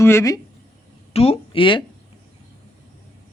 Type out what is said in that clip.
2ab, 2a।